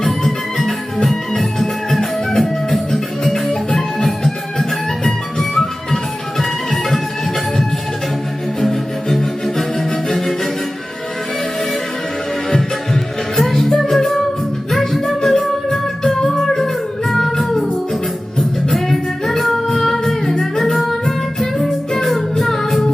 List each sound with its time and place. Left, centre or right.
0.0 s music: centre
8.6 s music: centre
12.5 s music: centre
17.1 s music: centre
18.3 s music: centre